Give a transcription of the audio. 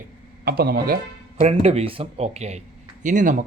അപ്പോൾ നമുക്ക് ഫ്രണ്ട് പീസും ഓക്കെ ആയി. ഇനി നമുക്ക്